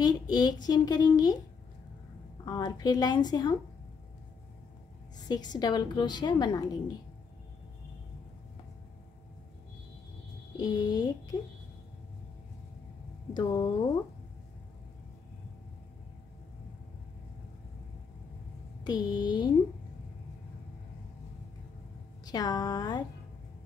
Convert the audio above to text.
फिर एक चेन करेंगे और फिर लाइन से हम 6 डबल क्रोशिया बना लेंगे। 1 2 3 4।